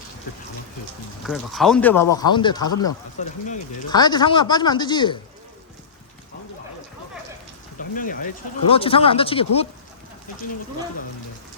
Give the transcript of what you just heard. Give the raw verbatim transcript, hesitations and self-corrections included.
그러니까 가운데 봐봐. 가운데 다섯 명. 아싸리 한 명이 내려. 가야 돼, 상우야. 빠지면 안 되지. 일단 한 명이 아예 쳐줘. 그렇지, 상우 안 다치게. Good. 해주는 것도 나쁘지 않은데.